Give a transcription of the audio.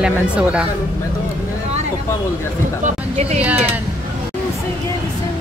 Lemon soda. मैं तो अपने पप्पा बोल दिया सीधा। ये तेरी है।